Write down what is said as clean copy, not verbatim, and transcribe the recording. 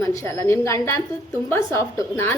ಮನುಷ್ಯ ಅಲ್ಲ. ನಿನ್ನ ಗಂಡ ಅಂತೂ ತುಂಬ ಸಾಫ್ಟು. ನಾನು.